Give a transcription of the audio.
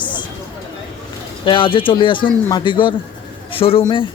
তাই আজই চলে আসুন মাটিঘর শোরুমে।